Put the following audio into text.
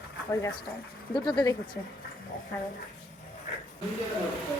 ওই গাছটা দুটোতে দেখেছে।